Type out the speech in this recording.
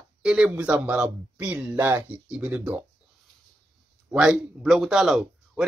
Ele Musa Mara, bilahi, i bɛ ne dɔn. Wayi, bloc t'a la o.